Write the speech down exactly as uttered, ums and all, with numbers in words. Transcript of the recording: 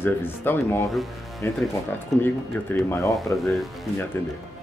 Quiser visitar o imóvel, entre em contato comigo e eu terei o maior prazer em lhe atender.